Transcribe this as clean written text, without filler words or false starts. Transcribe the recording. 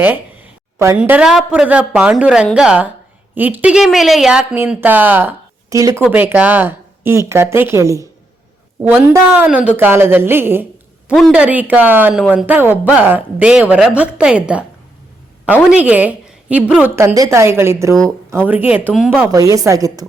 ಪಂಡರಾಪುರದ ಪಾಂಡುರಂಗ ಇಟ್ಟಿಗೆ ಮೇಲೆ ಯಾಕೆ ನಿಂತ ತಿಳ್ಕೋಬೇಕಾ? ಈ ಕತೆ ಕೇಳಿ. ಒಂದಾನೊಂದು ಕಾಲದಲ್ಲಿ ಪುಂಡರೀಕ ಅನ್ನುವಂಥ ಒಬ್ಬ ದೇವರ ಭಕ್ತ ಇದ್ದ. ಅವನಿಗೆ ಇಬ್ಬರು ತಂದೆ ತಾಯಿಗಳಿದ್ರು. ಅವರಿಗೆ ತುಂಬ ವಯಸ್ಸಾಗಿತ್ತು.